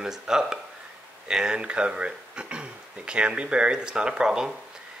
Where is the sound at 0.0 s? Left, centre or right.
Centre.